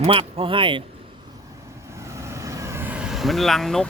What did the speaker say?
มับเขาให้ เหมือนลังนก